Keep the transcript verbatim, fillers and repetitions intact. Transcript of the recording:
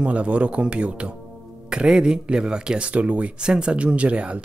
Lavoro compiuto. Credi? Le aveva chiesto lui, senza aggiungere altro.